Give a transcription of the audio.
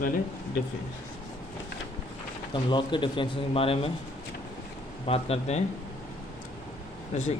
पहले डिफरेंस, तो हम लॉग के डिफरेंशिएशन के बारे में बात करते हैं। जैसे।